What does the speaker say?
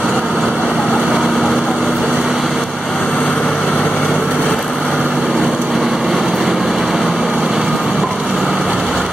(no speech)